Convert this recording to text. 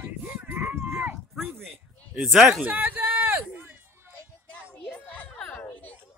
Prevent. Exactly. Chargers!